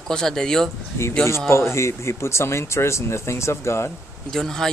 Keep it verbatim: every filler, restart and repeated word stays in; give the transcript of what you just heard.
Cosas de Dios. Dios He, he, spo- nos ha, he, he put some interest in the things of God. Dios nos ha.